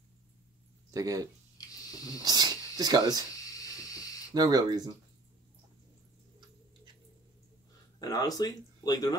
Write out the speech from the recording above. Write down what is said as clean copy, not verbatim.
Take it. Just cause. No real reason. And honestly, like, they're not.